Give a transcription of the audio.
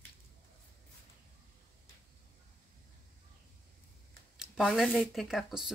Pogledajte kako su.